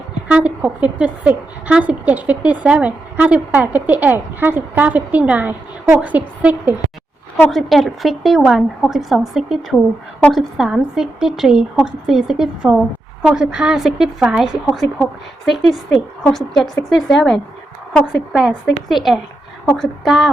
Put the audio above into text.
56 56 57 57 58 58 59 59 60 60 61 51 62 62 63 63 64 64 65 65 66 66 67 67 68 68 69.